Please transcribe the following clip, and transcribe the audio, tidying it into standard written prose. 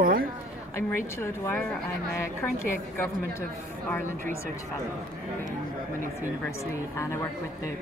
I'm Rachel O'Dwyer. I'm currently a Government of Ireland Research Fellow in Maynooth University, and I work with the